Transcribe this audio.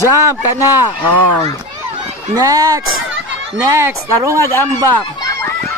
Jump ka na. Oh. Next. Next. Tarungag ambak.